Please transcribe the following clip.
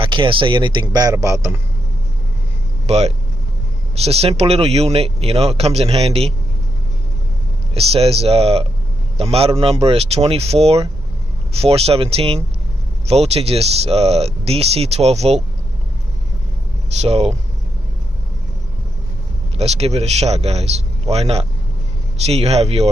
I can't say anything bad about them. But it's a simple little unit, you know, it comes in handy. It says the model number is 24417. Voltage is DC 12 volt. So let's give it a shot, guys. Why not? See, you have your